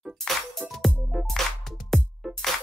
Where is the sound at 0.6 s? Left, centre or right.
Right.